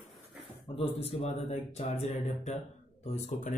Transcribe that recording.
और दोस्तों इसके बाद आता है एक चार्जर एडेप्टर, तो इसको कनेक्ट।